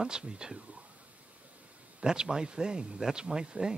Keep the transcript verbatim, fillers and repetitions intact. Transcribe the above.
Wants me to. That's my thing. That's my thing.